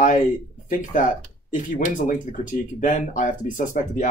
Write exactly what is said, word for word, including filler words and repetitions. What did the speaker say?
I think that if he wins a link to the critique, then I have to be suspect of the